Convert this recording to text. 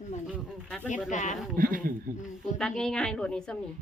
ตัดมันเบิดโลด 73 นี่ นี่ตัดง่ายๆ โลดนี่ซ้ำนี่